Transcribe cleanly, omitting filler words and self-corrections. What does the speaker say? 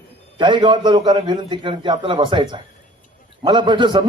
त्याही गावातल्या लोकांना विनंती करेन की आपल्याला बसायचं आहे. मला प्रश्न समजून.